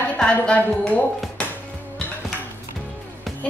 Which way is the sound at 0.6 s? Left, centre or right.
Left.